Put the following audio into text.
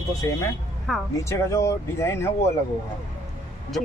तो सेम है। हाँ। नीचे का जो डिजाइन है वो अलग होगा। जो।